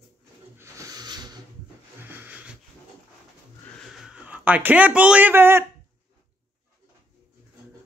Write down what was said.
I can't believe it!